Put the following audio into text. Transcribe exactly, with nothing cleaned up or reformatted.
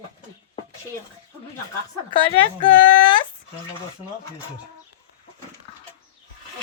Şey, burnuyla kalksana. Kara kız. Sen babasını al yeter.